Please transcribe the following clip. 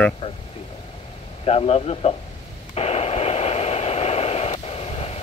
Perfect people. God loves us all.